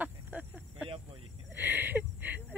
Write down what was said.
Kuya Boy.